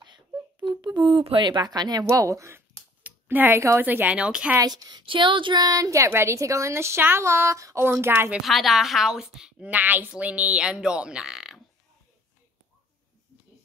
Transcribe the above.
Boop, boop, boop, put it back on here. Whoa. There it goes again, okay. Children, get ready to go in the shower. Oh, and guys, we've had our house nicely neat and up now.